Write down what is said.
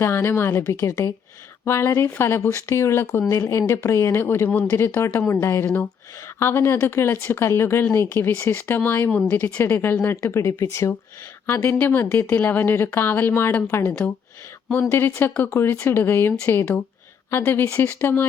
ഗാനം ആലപിക്കട്ടെ. വളരെ ഫലപുഷ്ടിയുള്ള കുന്നിൽ എന്റെ പ്രിയന് ഒരു മുന്തിരിത്തോട്ടമുണ്ടായിരുന്നു. അവൻ അത് കിളച്ചു കല്ലുകൾ നീക്കി വിശിഷ്ടമായ മുന്തിരിച്ചെടികൾ നട്ടുപിടിപ്പിച്ചു. അതിന്റെ മധ്യത്തിൽ അവനൊരു കാവൽമാടം പണിതു. മുന്തിരിച്ചക്ക് കുഴിച്ചിടുകയും ചെയ്തു. അത് വിശിഷ്ടമായ.